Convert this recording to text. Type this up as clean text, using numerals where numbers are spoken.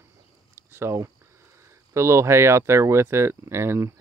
So put a little hay out there with it, and